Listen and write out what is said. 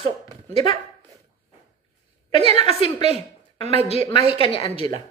Di ba? Kanya nakasimple ang mahika ni Angela.